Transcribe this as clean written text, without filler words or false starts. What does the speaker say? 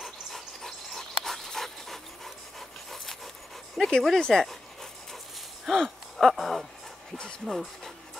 Nicky, what is that? Uh-oh. He just moved.